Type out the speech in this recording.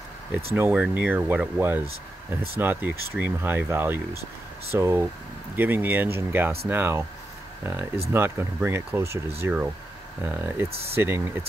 It's nowhere near what it was, and it's not the extreme high values. So giving the engine gas now is not going to bring it closer to zero. It's